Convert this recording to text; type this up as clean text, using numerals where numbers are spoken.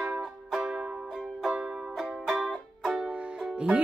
You